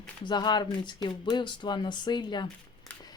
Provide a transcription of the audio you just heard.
Загарбницькі вбивства, насилля.